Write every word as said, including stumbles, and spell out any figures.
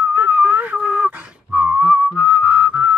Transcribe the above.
(no speech)